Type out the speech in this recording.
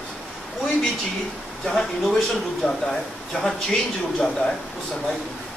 कोई भी चीज जहां इनोवेशन रुक जाता है, जहां चेंज रुक जाता है, वो सर्वाइव नहीं।